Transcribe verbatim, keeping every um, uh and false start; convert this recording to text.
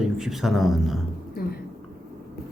육십사 나왔나? 네.